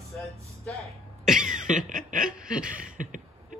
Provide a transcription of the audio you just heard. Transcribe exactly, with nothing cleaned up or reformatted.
Said stay.